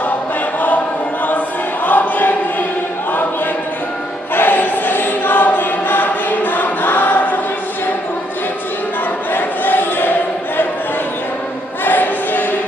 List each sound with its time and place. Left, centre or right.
1.8 s choir: left
4.4 s choir: left
9.3 s a sound: left
11.9 s choir: left